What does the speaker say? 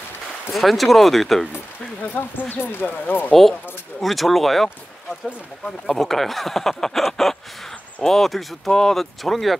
사진 찍으러 와도 되겠다 여기. 저기 해상 펜션이잖아요. 어? 우리 절로 가요? 아, 저기 못 가죠. 아, 못 가요. 와, 되게 좋다. 나 저런 게.